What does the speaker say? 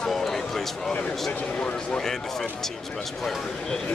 Ball, make plays for others, and defend the team's best player.